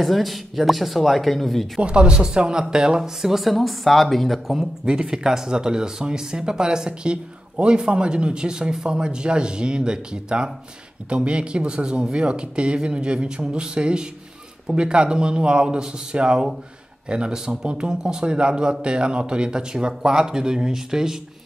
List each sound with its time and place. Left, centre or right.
0.0 s speech: centre
1.8 s speech: right; by 4.6 s centre
5.0 s speech: centre